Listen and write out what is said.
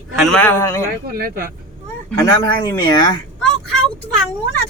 หันมาทางนี้ หลายคนหลายตัว หันหน้ามาทางนี้แหม ก็เข้าฝั่งนู้นน่ะ